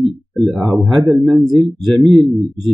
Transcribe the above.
أو هذا المنزل جميل.